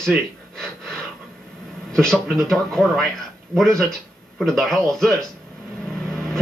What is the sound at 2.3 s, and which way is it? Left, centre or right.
A man's voice, centre.